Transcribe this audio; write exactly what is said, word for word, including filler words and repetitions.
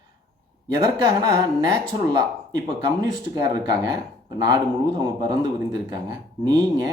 எதற்காகனா நேச்சுரலாக இப்போ கம்யூனிஸ்டுக்காரர் இருக்காங்க, இப்போ நாடு முழுவதும் அவங்க பறந்து விரிந்திருக்காங்க. நீங்கள்.